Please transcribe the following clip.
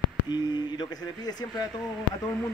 Y lo que se le pide siempre a todo el mundo.